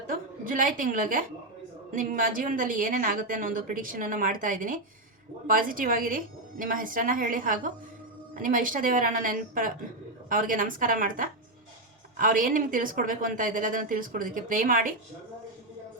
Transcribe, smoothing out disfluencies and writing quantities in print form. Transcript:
July ತಿಂಗಳಿಗೆ ನಿಮ್ಮ ಜೀವನದಲ್ಲಿ ಏನೇನಾಗುತ್ತೆ ಅನ್ನೋ ಒಂದು ಪ್ರಿಡಿಕ್ಷನನ್ನು ಮಾಡ್ತಾ ಇದ್ದೀನಿ. ಪಾಸಿಟಿವ್ ಆಗಿರಿ. ನಿಮ್ಮ ಹೆಸರನ್ನು ಹೇಳಿ ಹಾಗೂ ನಿಮ್ಮ ಇಷ್ಟ ದೇವರನ್ನು ಅವ್ರಿಗೆ ನಮಸ್ಕಾರ ಮಾಡ್ತಾ, ಅವ್ರು ಏನು ನಿಮ್ಗೆ ತಿಳಿಸ್ಕೊಡ್ಬೇಕು ಅಂತ ಇದ್ದಾರೆ ಅದನ್ನು ತಿಳಿಸ್ಕೊಡೋದಕ್ಕೆ ಪ್ರೇ ಮಾಡಿ.